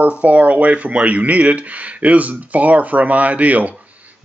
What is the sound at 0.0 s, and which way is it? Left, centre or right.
A man's voice, right.